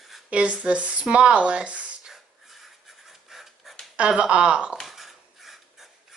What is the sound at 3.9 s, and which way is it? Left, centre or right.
Speech, right.